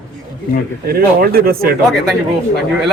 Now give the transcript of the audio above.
All the best ചേട്ടാ. Okay, thank you bro, thank you.